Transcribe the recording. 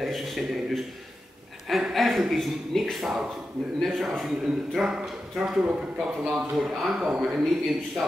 Deze cd. Dus en eigenlijk is niks fout. Net zoals je een tractor op het platteland hoort aankomen en niet in de stad.